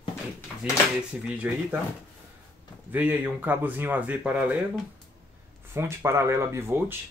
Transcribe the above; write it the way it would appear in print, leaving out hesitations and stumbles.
Virem esse vídeo aí, tá? Veio aí um cabozinho AV paralelo, fonte paralela bivolt.